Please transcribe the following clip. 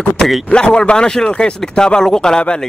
Ku tegey lax walbaana shilalka isdhigtaabaa lagu qalaabaa la.